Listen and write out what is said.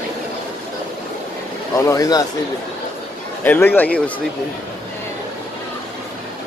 Oh no, he's not sleeping. It looked like he was sleeping.